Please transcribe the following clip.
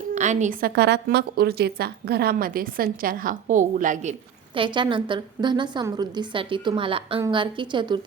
आणि सकारात्मक ऊर्जेचा घरामध्ये संचार हा होऊ लागेल. त्याच्यानंतर धनसमृद्धीसाठी तुम्हाला अंगारकी चतुर्थी.